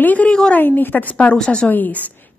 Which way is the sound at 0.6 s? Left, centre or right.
Left.